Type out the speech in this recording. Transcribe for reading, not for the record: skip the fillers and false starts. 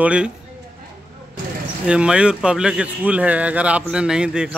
थोड़ी ये मयूर public school है, अगर आपने नहीं देखा।